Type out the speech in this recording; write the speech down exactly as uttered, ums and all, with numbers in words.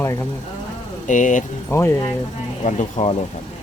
อะไรครับเนี่ย เอ เอส โอ้ย วันทูคอเลยครับ